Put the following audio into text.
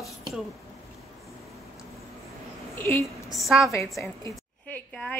To eat, serve it and eat. Hey guys.